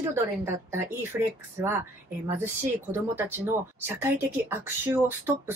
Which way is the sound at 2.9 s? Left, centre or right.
Centre.